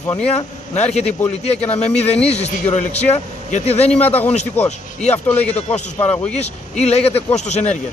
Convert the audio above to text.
Συμφωνία, να έρχεται η πολιτεία και να με μηδενίζει στην κυριολεξία, γιατί δεν είμαι ανταγωνιστικός. Ή αυτό λέγεται κόστος παραγωγής ή λέγεται κόστος ενέργειας.